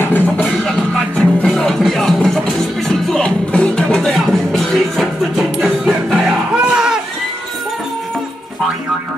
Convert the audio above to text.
थ्व मखु ला धकाः जिं बुँ पिया। छ पिसि पिसि जुल, बुँ दया, जिं छन्त जिं न्यासि दया।